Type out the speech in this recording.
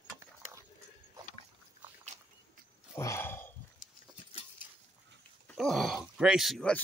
Oh, Gracie, what's